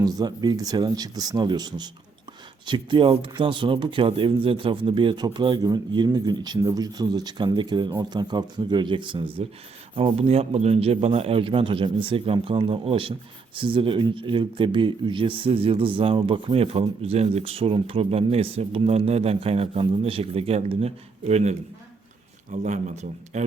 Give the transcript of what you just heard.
Bilgisayardan çıktısını alıyorsunuz. Çıktıyı aldıktan sonra bu kağıdı evinizin etrafında bir yere toprağa gömün. 20 gün içinde vücudunuzda çıkan lekelerin ortadan kalktığını göreceksinizdir. Ama bunu yapmadan önce bana Ercüment Hocam Instagram kanalından ulaşın. Sizlere öncelikle bir ücretsiz yıldızname bakımı yapalım. Üzerinizdeki sorun, problem neyse bunlar nereden kaynaklandığını, ne şekilde geldiğini öğrenelim. Allah'a emanet olun.